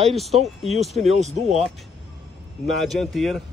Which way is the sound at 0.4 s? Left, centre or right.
Right.